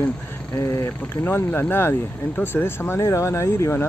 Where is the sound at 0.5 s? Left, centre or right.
Left.